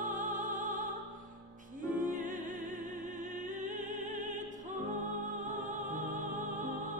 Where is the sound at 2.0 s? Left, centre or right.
Right.